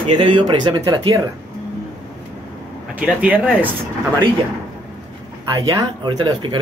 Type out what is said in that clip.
Y es debido precisamente a la tierra. Aquí la tierra es amarilla. Allá, ahorita les voy a explicar.